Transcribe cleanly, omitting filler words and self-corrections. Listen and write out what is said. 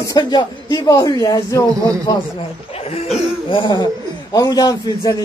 Azt mondja, hiba hülye, ez jó volt, bazd meg. Amúgy Anfield.